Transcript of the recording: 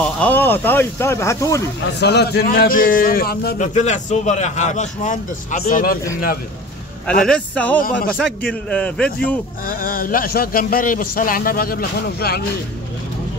طيب هاتولي. صلاة النبي. ده طلع سوبر يا يا حاج. باشمهندس حبيبي. صلاة النبي. أنا لسه اهو بسجل فيديو. لا شوية جمبري بالصلاة على النبي هجيب لك منهم شوية حلوين.